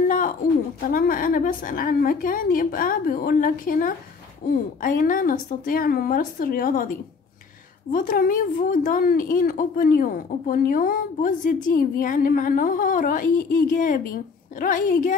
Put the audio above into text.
Où؟ طالما أنا بسأل عن مكان يبقى بيقول لك هنا où، أين نستطيع ممارسة الرياضة دي. Votre ami vous donne une opinion، opinion positive يعني معناها رأي إيجابي، رأي إيجابي.